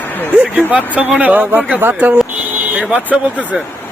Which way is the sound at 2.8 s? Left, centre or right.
Centre.